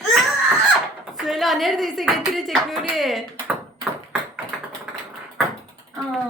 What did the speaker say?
Söyle, neredeyse getirecek Nuri. Aa.